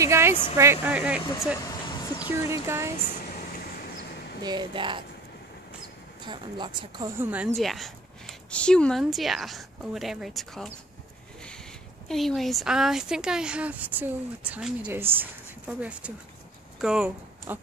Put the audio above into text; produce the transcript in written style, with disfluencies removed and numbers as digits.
Guys, right, that's it. Security guys. There, that apartment blocks are called Humandia. Humandia, or whatever it's called. Anyways, I think I have to, what time it is? I probably have to go.